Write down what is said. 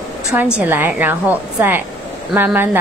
穿起来，然后再慢慢的。